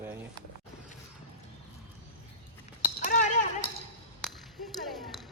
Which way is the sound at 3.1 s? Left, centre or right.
Left.